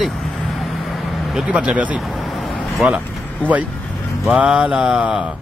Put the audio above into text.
Le truc va traverser. Voilà. Vous voyez? Voilà.